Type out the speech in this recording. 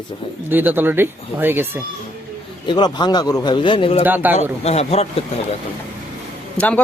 দুই দাঁত অলরেডি হয়ে গেছে। এগুলো ভাঙ্গা গরু ভাই, বুঝলেন? এগুলো দাতা গরু। হ্যাঁ, ভরাট করতে হবে এখন। দাম।